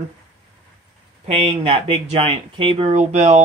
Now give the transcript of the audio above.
Paying that big giant cable bill.